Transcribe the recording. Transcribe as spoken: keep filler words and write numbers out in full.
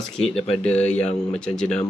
Sikit daripada yang macam jenama.